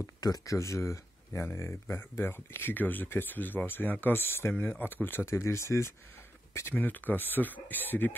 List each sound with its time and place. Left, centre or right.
0.2 s speech: left
6.7 s speech: left